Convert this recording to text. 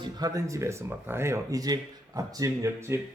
하던 집에서 막 다 해요. 이 집, 앞집, 옆집.